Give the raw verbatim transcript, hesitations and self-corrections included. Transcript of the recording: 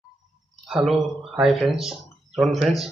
Hello hi friends, చూడండి friends.